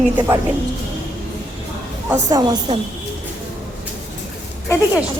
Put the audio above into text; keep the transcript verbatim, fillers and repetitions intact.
নিতে পারবেন। Awesome awesome. এদিকে এসো।